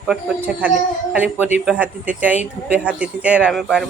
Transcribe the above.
করছে, খালি খালি প্রদীপে হাত দিতে চাই, ধূপে হাত দিতে চাই, আর আমি বারবার।